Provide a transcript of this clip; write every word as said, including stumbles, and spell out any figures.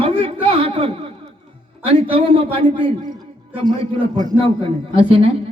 हवी तो हाकड आणि तव मग पाणी पिल तर मग तुला पटनाव का नाही? असे ना.